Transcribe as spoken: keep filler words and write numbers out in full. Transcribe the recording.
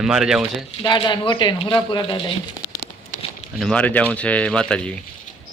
મારે જવું છે દાદાનું વટે હુરાપુરા દાદા. અને મારે જવું છે માતાજી.